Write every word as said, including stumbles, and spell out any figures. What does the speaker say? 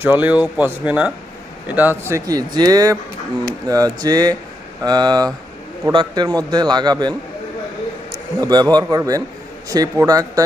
জলেও পচবে না। এটা হচ্ছে কি, যে যে প্রোডাক্টের মধ্যে লাগাবেন বা ব্যবহার করবেন সেই প্রোডাক্টটা।